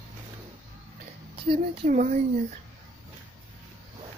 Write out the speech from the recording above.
China Chimanya.